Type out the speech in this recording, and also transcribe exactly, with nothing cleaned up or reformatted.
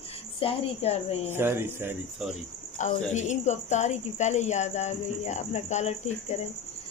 सहरी कर रहे हैं। सहरी सहरी सॉरी। और जी इनको अफ्तारी की पहले याद आ गई है। अपना कॉलर ठीक करें।